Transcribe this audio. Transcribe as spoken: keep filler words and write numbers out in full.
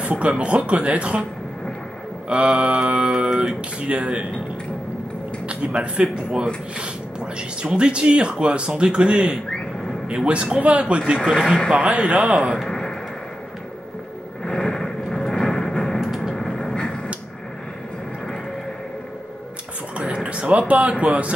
Faut quand même reconnaître euh, qu'il est, qu'il est mal fait pour, euh, pour la gestion des tirs, quoi, sans déconner. Et où est-ce qu'on va, quoi, avec des conneries pareilles, là? Faut reconnaître que ça va pas, quoi.